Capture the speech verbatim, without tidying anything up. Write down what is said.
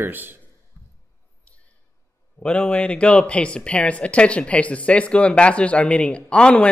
What a way to go, Pacer parents. Attention, Pacers. Safe School Ambassadors are meeting on Wednesday.